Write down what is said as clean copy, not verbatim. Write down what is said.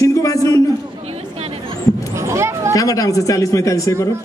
सिन्को बाँच्नुहुन्न। कहाँबाट आउँछ 40-45 सय करोड?